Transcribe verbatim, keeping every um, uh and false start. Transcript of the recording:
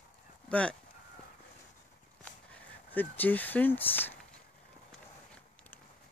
But the difference.